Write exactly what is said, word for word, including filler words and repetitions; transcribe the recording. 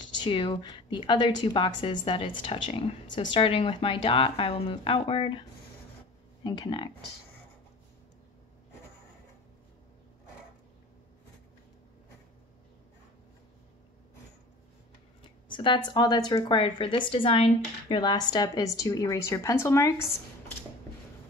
To the other two boxes that it's touching. So starting with my dot, I will move outward and connect. So that's all that's required for this design. Your last step is to erase your pencil marks.